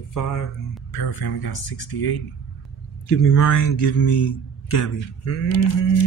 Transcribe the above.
5. Pero family got 68. Give me Ryan, give me Gabby.